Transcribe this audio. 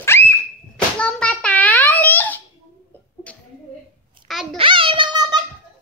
Lompat tali. Aduh. Ah, emang lompat.